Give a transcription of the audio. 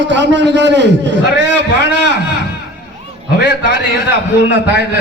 કામણગારી. અરે ભાણા, હવે તારી ઈચ્છા પૂર્ણ થાય.